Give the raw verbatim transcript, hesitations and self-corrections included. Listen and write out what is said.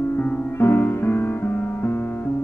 (no speech)